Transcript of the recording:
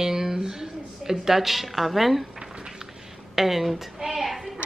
In a Dutch oven, and